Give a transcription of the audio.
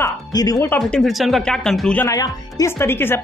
ये revolt of 1857 का क्या कंक्लूजन आया, इस तरीके से।